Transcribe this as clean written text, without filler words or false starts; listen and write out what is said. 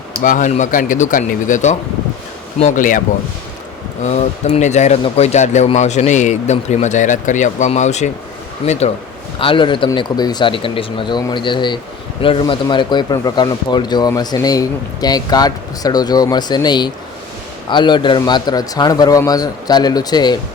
વાહન, મકાન કે દુકાનની વિગતો મોકલી આપો. તમને જાહેરાતનો કોઈ ચાર્જ લેવામાં આવશે નહીં, એકદમ ફ્રીમાં જાહેરાત કરી આપવામાં આવશે. મિત્રો, આ લોડર તમને ખૂબ એવી સારી કન્ડિશનમાં જોવા મળી જશે. લોડરમાં તમારે કોઈ પણ પ્રકારનો ફોલ્ટ જોવા મળશે નહીં, ક્યાંય કાટ સડો જોવા મળશે નહીં. આ લોડર માત્ર છાણ ભરવામાં ચાલેલું છે.